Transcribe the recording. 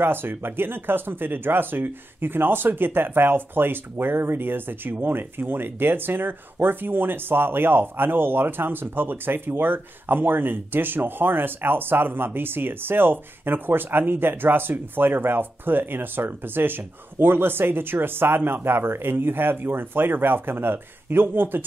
Drysuit. By getting a custom fitted dry suit, you can also get that valve placed wherever it is that you want it. If you want it dead center or if you want it slightly off. I know a lot of times in public safety work, I'm wearing an additional harness outside of my BC itself, and of course I need that dry suit inflator valve put in a certain position. Or let's say that you're a side mount diver and you have your inflator valve coming up. You don't want the